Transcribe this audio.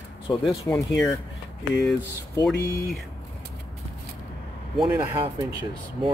So this one here is 41.5 inches, more.